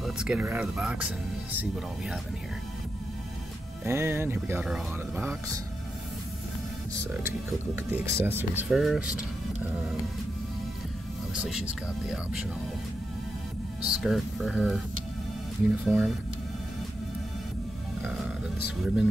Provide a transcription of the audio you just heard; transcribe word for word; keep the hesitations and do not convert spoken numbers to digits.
Let's get her out of the box and see what all we have in here. And here we got her all out of the box. So take a quick look at the accessories first. Um, obviously she's got the optional skirt for her uniform. Uh, then this ribbon.